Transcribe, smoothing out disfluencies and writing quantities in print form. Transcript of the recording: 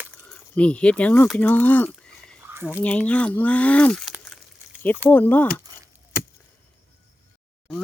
นี่เห็ดหยังเนาะพี่น้อง ดอกใหญ่งามงาม เห็ดโพนบ่